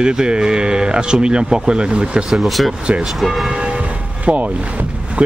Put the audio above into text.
Vedete, assomiglia un po' a quella del Castello Sforzesco. Poi